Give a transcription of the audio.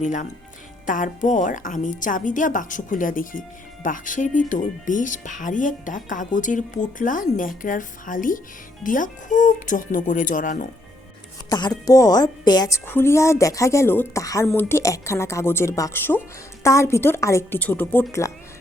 নিলাম। তারপর আমি চাবি দেয়া বাক্স খুলিয়া দেখি, বাক্সের ভিতর বেশ ভারী একটা কাগজের পোটলা ন্যাকড়ার ফালি দিয়া খুব যত্ন করে জড়ানো। তারপর প্যাচ খুলিয়া দেখা গেল তাহার মধ্যে একখানা কাগজের বাক্স, তার ভিতর আরেকটি ছোট পোটলা।